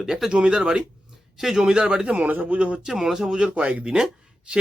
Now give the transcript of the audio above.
একটা জমিদার বাড়ি, সেই জমিদার বাড়িতে মনসা পুজো হচ্ছে। মনসা পুজোর কয়েকদিনে সেই